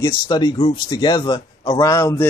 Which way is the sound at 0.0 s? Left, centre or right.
Centre.